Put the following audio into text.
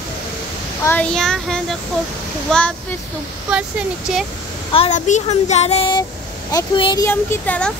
और यहाँ है देखो वापस ऊपर से नीचे। और अभी हम जा रहे हैं एक्वेरियम की तरफ।